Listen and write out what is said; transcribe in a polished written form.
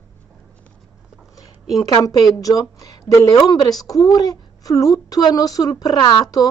In campeggio, delle ombre scure fluttuano sul prato.